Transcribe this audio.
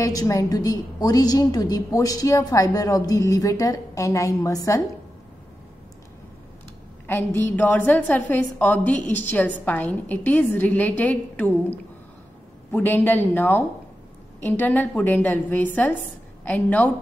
Attachment to the origin to the posterior fiber of the levator ani muscle, and the dorsal surface of the ischial spine, it is related to pudendal nerve, internal pudendal vessels and nerve.